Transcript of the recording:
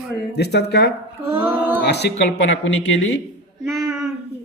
दिसतात का? अशी कल्पना कुणी केली? नाही.